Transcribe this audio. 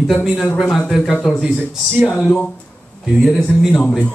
Y termina el remate del 14, dice, si algo pidieres en mi nombre,